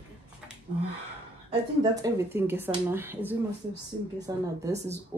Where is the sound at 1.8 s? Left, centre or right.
Centre.